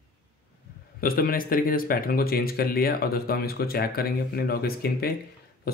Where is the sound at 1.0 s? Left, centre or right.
Left.